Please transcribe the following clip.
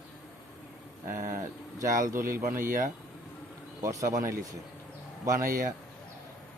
জাল দলিল বানাইয়া পর্সা বানাই লিছে, বানাইয়া।